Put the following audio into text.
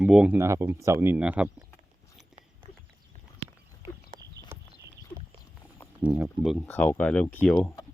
บวงนะครับผมเสานินนะครับ นี่ครับเบิ่งเขาก็เริ่มเขียว